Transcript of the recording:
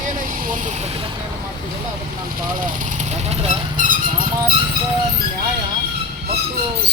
ಏನು ಈ ಒಂದು ಪ್ರತಿಭಟನೆಯನ್ನು ಮಾಡ್ತಿದ್ದಲ್ಲ, ಅದಕ್ಕೆ ನಾನು ಭಾಳ, ಯಾಕಂದ್ರೆ ಸಾಮಾಜಿಕ ನ್ಯಾಯ ಮತ್ತು.